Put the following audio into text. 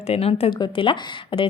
ಅಂತ ಗೊತ್ತಿಲ್ಲ. ಆದರೆ.